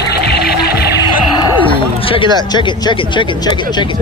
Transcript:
Ooh, check it out. Check it, check it, check it, check it, check it.